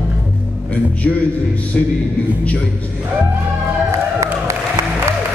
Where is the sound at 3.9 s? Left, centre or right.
Right.